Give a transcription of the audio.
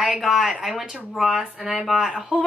I went to Ross and I bought a whole